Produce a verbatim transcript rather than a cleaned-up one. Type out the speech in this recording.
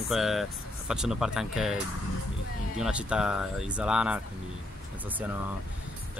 Comunque facendo parte anche di una città isolana, quindi penso siano.